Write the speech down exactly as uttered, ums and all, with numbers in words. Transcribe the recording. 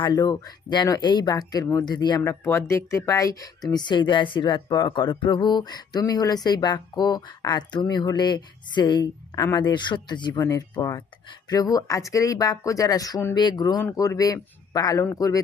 আলো যেন এই বাক্যের মধ্যে দিয়ে আমরা পথ দেখতে পাই, তুমি সেই দয়া আশীর্বাদ করো প্রভু। তুমি হলে সেই বাক্য আর তুমি হলে সেই আমাদের সত্য জীবনের পথ। প্রভু, আজকের এই বাক্য যারা শুনবে, গ্রহণ করবে, পালন করবে।